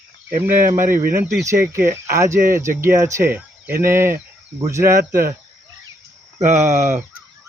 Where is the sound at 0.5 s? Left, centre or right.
Right.